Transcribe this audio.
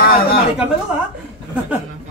Marica me lo da.